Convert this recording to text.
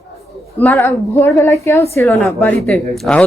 মারা ভোরবেলায় কেউ ছিল না বাড়িতে। আহত।